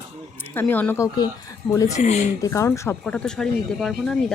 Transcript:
আমি অন্য কাউকে বলেছি নিয়ে নিতে, কারণ সব কটা তো শাড়ি নিতে পারবো না আমি।